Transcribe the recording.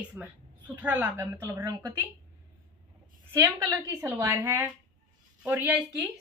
इसमें सुथरा लागा, मतलब रंग कती सेम कलर की सलवार है। और यह इसकी।